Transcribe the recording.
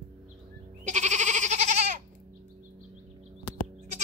(no speech)